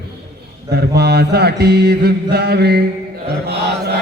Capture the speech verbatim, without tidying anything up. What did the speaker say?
धर्मासाठी झुंजावे.